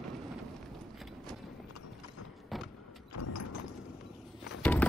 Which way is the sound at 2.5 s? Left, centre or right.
Centre.